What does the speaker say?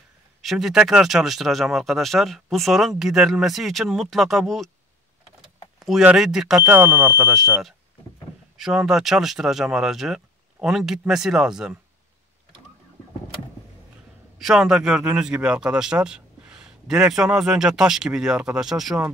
Şimdi tekrar çalıştıracağım arkadaşlar. Bu sorun giderilmesi için mutlaka bu uyarıyı dikkate alın arkadaşlar. Şu anda çalıştıracağım aracı. Onun gitmesi lazım. Şu anda gördüğünüz gibi arkadaşlar. Direksiyon az önce taş gibiydi arkadaşlar. Şu anda